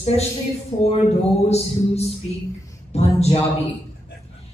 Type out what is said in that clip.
Especially for those who speak Punjabi.